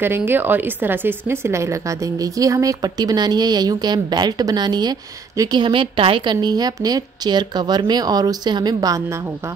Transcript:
करेंगे और इस तरह से इसमें सिलाई लगा देंगे। ये हमें एक पट्टी बनानी है या यूँ कहें बेल्ट बनानी है, जो कि हमें टाई करनी है अपने चेयर कवर में और उससे हमें बांधना होगा।